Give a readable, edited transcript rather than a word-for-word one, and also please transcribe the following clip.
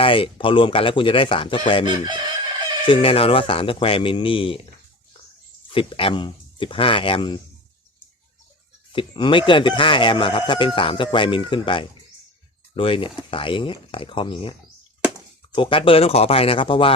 พอรวมกันแล้วคุณจะได้3 square มิล ซึ่งแน่นอนว่า3 square มิลนี่10แอมป์15แอมป์10ไม่เกิน15แอมป์อะครับ ถ้าเป็น3 square มิลขึ้นไป โดยเนี่ยสายอย่างเงี้ยสายคอมอย่างเงี้ย โฟกัสเบลอร์ต้องขออภัยนะครับ เพราะว่า